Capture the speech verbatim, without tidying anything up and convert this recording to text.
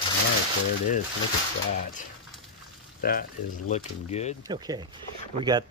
All right, there it is. Look at that. That is looking good. Okay, we got